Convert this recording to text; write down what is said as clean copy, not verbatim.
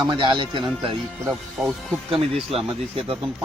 मध्ये आल्याच्या नंतर इकडं पाऊस खूप कमी दिसला, म्हणजे शेतातून.